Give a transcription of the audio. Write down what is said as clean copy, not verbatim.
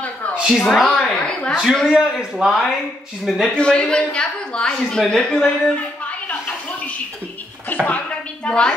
She's lying. Why are you laughing? Julia is lying. She's manipulative. She would never lie to me. She's manipulative. I told you she'd believe me. Because why would I make that up? Why